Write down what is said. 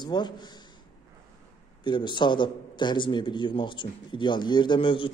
Var. Belə bir sağda dəhliz mebeli yığmaq üçün ideal yerdə mövcuddur.